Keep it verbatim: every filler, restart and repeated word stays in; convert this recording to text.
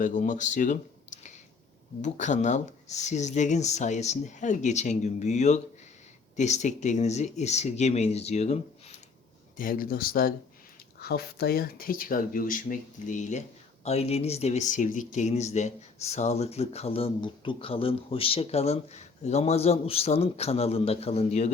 Olmak istiyorum. Bu kanal sizlerin sayesinde her geçen gün büyüyor. Desteklerinizi esirgemeyiniz diyorum. Değerli dostlar, haftaya tekrar görüşmek dileğiyle ailenizle ve sevdiklerinizle sağlıklı kalın, mutlu kalın, hoşça kalın. Ramazan Usta'nın kanalında kalın diyorum.